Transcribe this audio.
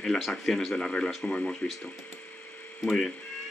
las acciones de las reglas, como hemos visto. Muy bien.